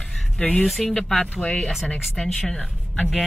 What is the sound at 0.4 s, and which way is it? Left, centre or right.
Speech, left.